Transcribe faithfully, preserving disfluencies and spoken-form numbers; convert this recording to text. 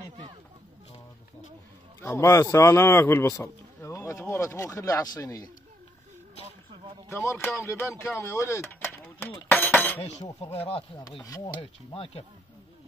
عباس أنا وياك بالبصل. رتبوه رتبوه كله على الصينية. تمر كام لبن كام يا ولد. موجود. هيك شوف الغيرات نريد، مو هيك ما يكفي.